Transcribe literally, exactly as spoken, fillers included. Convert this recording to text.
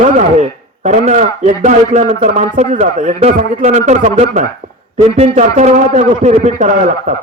गरज आहे, कारण एकदा ऐकल्यानंतर माणसाची जात आहे, एकदा सांगितल्यानंतर समजत नाही. तीन तीन चार चार वेळा त्या गोष्टी रिपीट कराव्या लागतात.